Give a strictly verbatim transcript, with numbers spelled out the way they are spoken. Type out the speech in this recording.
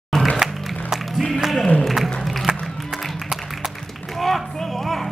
Team Meadow.